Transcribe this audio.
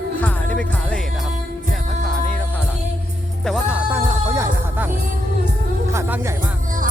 ขานี่เป็นขาเลสนะครับเนี่ยทั้งขานี่และขาหลัง แต่ว่าขาตั้งหลักเขาใหญ่นะขาตั้งใหญ่มาก